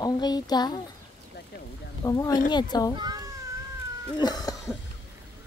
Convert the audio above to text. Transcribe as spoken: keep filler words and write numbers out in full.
Ông cái cha. Ông ơi nhẹ cháu.